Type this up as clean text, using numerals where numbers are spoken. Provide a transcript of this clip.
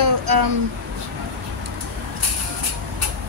So,